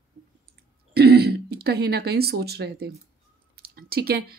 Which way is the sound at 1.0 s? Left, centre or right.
Right.